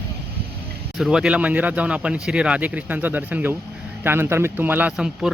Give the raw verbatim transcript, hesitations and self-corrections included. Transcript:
सुरुवातीला मंदिरात जाऊन आपण श्री राधेकृष्णांचं दर्शन घेऊ. त्यानंतर मी तुम्हाला संपूर्ण.